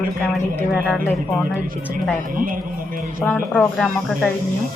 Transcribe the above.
എടുക്കാൻ വേണ്ടിയിട്ട് വേറെ ആളുടെ ഫോൺ ഏൽപ്പിച്ചിട്ടുണ്ടായിരുന്നു. അപ്പോൾ നമ്മുടെ പ്രോഗ്രാമൊക്കെ കഴിഞ്ഞു.